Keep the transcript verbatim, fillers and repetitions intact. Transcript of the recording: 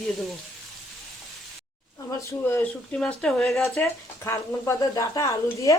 দিয়ে দেবো। আমার শুটকি মাছটা হয়ে গেছে, খারকন পাতা, ডাঁটা, আলু দিয়ে।